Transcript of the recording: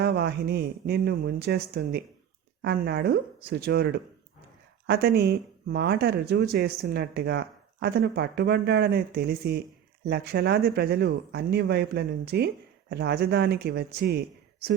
వాహిని నిన్ను ముంచేస్తుంది అన్నాడు సుచోరుడు. అతని మాట రుజువు చేస్తున్నట్టుగా అతను పట్టుబడ్డాడని తెలిసి లక్షలాది ప్రజలు అన్ని వైపుల నుంచి రాజధానికి వచ్చి.